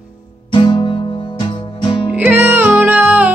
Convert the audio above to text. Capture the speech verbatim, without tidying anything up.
You know.